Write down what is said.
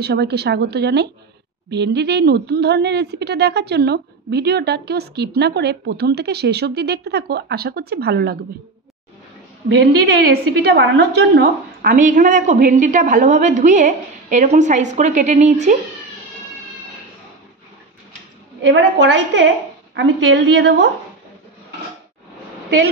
সবাইকে স্বাগত জানাই। ভেন্ডির এই নতুন ধরনের রেসিপিটা দেখার জন্য ভিডিওটা কেউ স্কিপ না করে প্রথম থেকে শেষ অবধি দেখতে থাকো, আশা করছি ভালো লাগবে। ভেন্ডির এই রেসিপিটা বানানোর জন্য আমি এখানে দেখো ভেন্ডিটা ভালোভাবে ধুয়ে এরকম সাইজ করে কেটে নিয়েছি। এবারে কড়াইতে আমি তেল দিয়ে দেবো। তেল